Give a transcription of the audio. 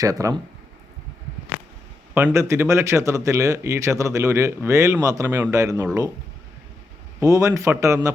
ക്ഷേത്രം. പണ്ട് തിരുമല ക്ഷേത്രത്തിൽ ഈ ക്ഷേത്രത്തിൽ ഒരു വേൽ മാത്രമേ ഉണ്ടായിരുന്നുള്ളൂ. പൂവൻ ഭട്ടർ എന്ന